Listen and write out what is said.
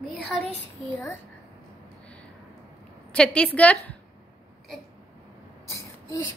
Bihar is here. Chhattisgarh.